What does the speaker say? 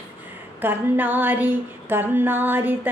കർണാരി.